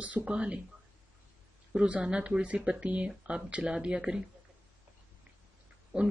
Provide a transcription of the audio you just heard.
सुखा लें। रोज़ाना थोड़ी सी पत्तियाँ आप जला दिया करें। उन।